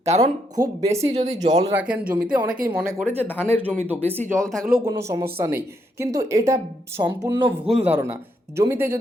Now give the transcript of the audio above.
কারণ খুব বেশি যদি জল রাখেন জমিতে, অনেকেই মনে করে যে ধানের জমি তো বেশি জল থাকলেও কোনো সমস্যা নেই, কিন্তু এটা সম্পূর্ণ ভুল ধারণা। জমিতে যদি